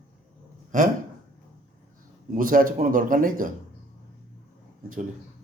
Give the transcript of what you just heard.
হ্যাঁ, বসে আছে, কোনো দরকার নেই তো, চলি।